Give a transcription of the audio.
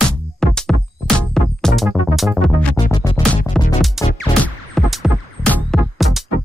(no speech)